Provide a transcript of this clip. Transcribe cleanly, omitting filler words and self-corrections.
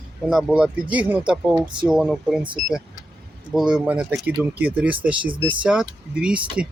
Вона була підігнута по аукціону, в принципі. Були в мене такі думки: 360, 200.